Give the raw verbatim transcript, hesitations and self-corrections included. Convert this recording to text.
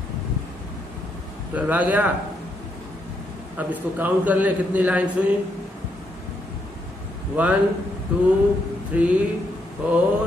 Twelve आ गया। अब इसको काउंट कर लें कितनी लाइन्स हुई, one two three four.